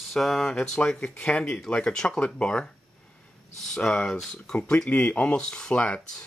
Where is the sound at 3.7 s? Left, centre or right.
Centre.